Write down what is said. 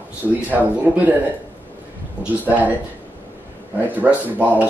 So these have a little bit in it. We'll just add it. All right, the rest of the bottles.